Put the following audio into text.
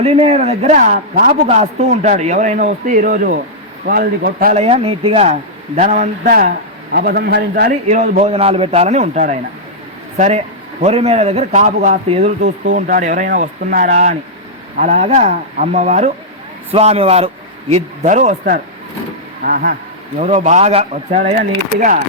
పొలిమేర దగ్గర కాపు కాస్తూ ఉంటాడు. ఎవరైనా వస్తే ఈరోజు వాళ్ళని కొట్టాలయ్యా, నీట్గా ధనమంతా అపసంహరించాలి, ఈరోజు భోజనాలు పెట్టాలని ఉంటాడు ఆయన. సరే, పొలిమేర దగ్గర కాపు కాస్తూ ఎదురు చూస్తూ ఉంటాడు, ఎవరైనా వస్తున్నారా అని. అలాగా అమ్మవారు స్వామివారు ఇద్దరు వస్తారు. ఆహా, ఎవరో బాగా వచ్చాడయ్యా నీట్గా.